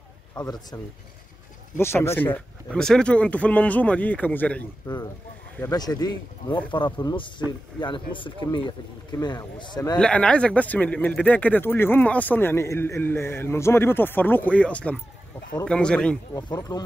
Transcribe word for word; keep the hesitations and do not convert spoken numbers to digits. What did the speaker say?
حضرة سمير. بص يا عم سمير، عم سمير انتوا انتوا في المنظومة دي كمزارعين. مم. يا باشا دي موفره في النص، يعني في نص الكمية في الكيماوي والسماد. لا أنا عايزك بس من من البداية كده تقول لي هم أصلا يعني ال- ال- المنظومة دي بتوفر لكم إيه أصلا وفرت كمزارعين؟ وفرت لهم.